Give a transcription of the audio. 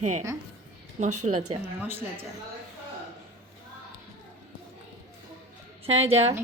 হ্যাঁ, মশলা চা। মশলা চা। হ্যাঁ, যা।